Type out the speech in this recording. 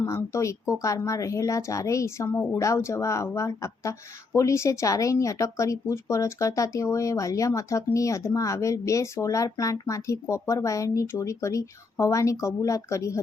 માંગતો ઇકો કારમાં રહેલા ચારેય ઇસમો ઉડાવ જવા આવવા લાગતા પોલીસે ચારેયની અટક કરી પૂછપરછ કરતા તેઓએ વાલિયા મથકની હદમાં આવેલ બે સોલાર પ્લાન્ટમાંથી કોપર વાયરની ચોરી કરી હોવાની કબૂલાત કરી હતી.